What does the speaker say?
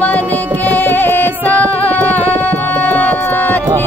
के साथ।